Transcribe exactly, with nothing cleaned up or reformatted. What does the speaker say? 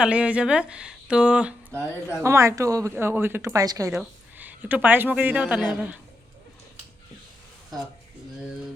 তাহলেই হয়ে যাবে। তো ওমা, একটু অভিকে একটু পায়েস খাইয়ে দাও, একটু পায়েস মুখে দিয়ে দাও, তাহলে হবে।